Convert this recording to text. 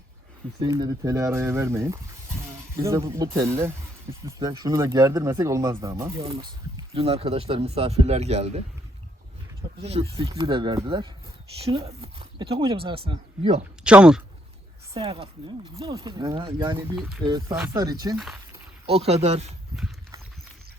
Hüseyin dedi teli araya vermeyin. Biz de bu telle üst üste şunu da gerdirmesek olmazdı ama. Yok olmaz. Dün arkadaşlar misafirler geldi. Çok güzel Şu fikri de verdiler. Şunu beton koyacağız arasına. Yok. Çamur. S kalsın değil mi? Güzel olmuş. Yani bir sansar için o kadar.